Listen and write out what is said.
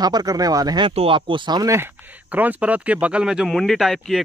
यहाँ पर करने वाले हैं। तो आपको सामने क्रौंच पर्वत के बगल में जो मुंडी टाइप की एक